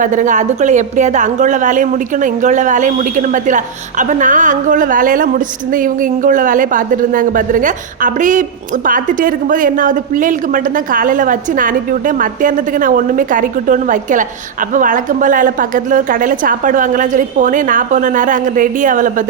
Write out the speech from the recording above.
பார்த்துருங்க. அதுக்குள்ளே எப்படியாவது அங்கே உள்ள வேலையை முடிக்கணும், இங்கே உள்ள வேலையை முடிக்கணும் பார்த்தீங்களா. அப்போ நான் அங்கே உள்ள வேலையெல்லாம் முடிச்சுட்டு இருந்தேன், இவங்க இங்கே உள்ள வேலையை பார்த்துட்டு இருந்தாங்க பார்த்துருங்க. அப்படியே பார்த்துட்டே இருக்கும்போது என்ன ஆகுது, பிள்ளைகளுக்கு மட்டும்தான் காலையில் வச்சு நான் அனுப்பி விட்டேன். மத்தியானத்துக்கு நான் ஒன்றுமே கறி கூட்டு ஒன்றும் வைக்கலை. அப்போ வழக்கம் போல் அதில் பக்கத்தில் ஒரு கடையில் சாப்பாடு வாங்கலாம்னு சொல்லி போனேன். நான் போன நேரம் அங்கே ரெடி ஆகலை. பார்த்து.